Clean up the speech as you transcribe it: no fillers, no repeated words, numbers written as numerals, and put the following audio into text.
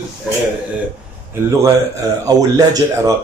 اللغة أو اللهجة العراقية.